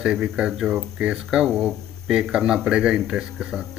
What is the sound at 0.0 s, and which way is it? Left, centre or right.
Speech, centre.